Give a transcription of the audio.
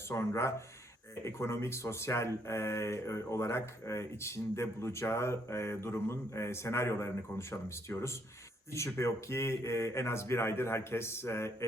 Sonra ekonomik, sosyal olarak içinde bulacağı durumun senaryolarını konuşalım istiyoruz. Hiç şüphe yok ki en az bir aydır herkes